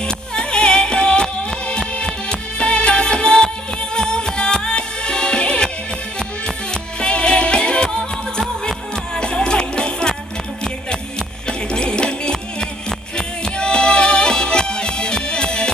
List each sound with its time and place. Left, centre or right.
0.0 s music: centre